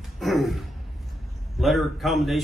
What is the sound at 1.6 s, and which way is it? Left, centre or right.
Speech, centre.